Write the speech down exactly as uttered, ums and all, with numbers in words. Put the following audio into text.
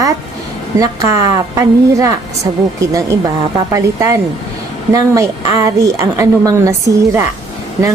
At nakapanira sa bukid ng iba, papalitan ng may-ari ang anumang nasira ng.